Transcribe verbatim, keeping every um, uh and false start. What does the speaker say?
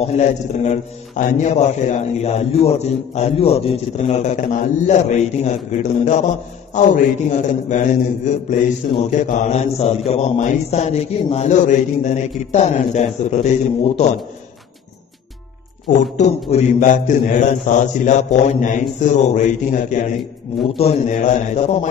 മോഹൻലാൽ ചിത്രങ്ങൾ, അന്യഭാഷയിലാണെങ്കിൽ അല്ലു അർജുൻ അല്ലു അർജുൻ ചിത്രങ്ങൾക്കൊക്കെ നല്ല റേറ്റിംഗ് ഒക്കെ കിട്ടുന്നുണ്ട്. അപ്പൊ ആ റേറ്റിംഗ് ഒക്കെ വേണമെങ്കിൽ നിങ്ങൾക്ക് പ്ലേലിസ്റ്റ് നോക്കിയാൽ കാണാൻ സാധിക്കും. അപ്പൊ മൈസാൻഡയ്ക്ക് നല്ല റേറ്റിംഗ് തന്നെ കിട്ടാനാണ് ചാൻസ്. പ്രത്യേകിച്ച് മൂത്തോൻ ഒട്ടും ഒരു ഇമ്പാക്ട് നേടാൻ സാധിച്ചില്ല. Point nine zero rating ഒക്കെയാണ് മൂത്തോന് നേടാനായത്. അപ്പൊ.